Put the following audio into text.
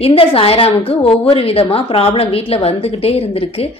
இந்த சாய்ராமுக்கு ஒவ்வொரு விதமா ப்ராப்ளம் வீட்டில் வந்துகிட்டே இருந்திருக்கு.